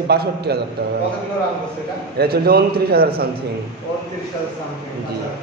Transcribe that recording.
62,000 টাকা। কত kilo run করছে এটা? এটা চলছে 29,000 সামথিং। 29,000 সামথিং। জি। আচ্ছা।